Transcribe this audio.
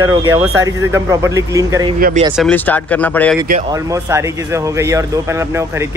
हो गया, वो सारी चीज़ें एकदम प्रॉपरली क्लीन करेंगे, क्योंकि अभी असेंबली स्टार्ट करना पड़ेगा, क्योंकि ऑलमोस्ट सारी चीज़ें हो गई है। और दो पैनल अपने को खरीद के।